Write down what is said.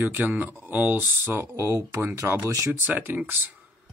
You can also open troubleshoot settings.